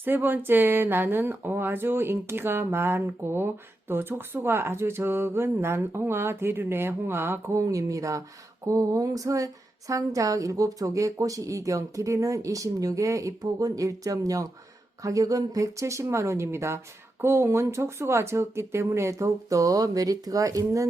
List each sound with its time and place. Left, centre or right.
0.0 s speech: right
7.5 s speech: right